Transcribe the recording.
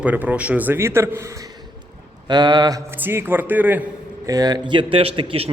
Перепрошую за вітер. В цій квартири є теж такі ж.